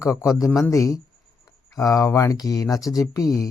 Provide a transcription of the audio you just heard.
కొద్దిమంది వానికి నచ్చజెప్పి.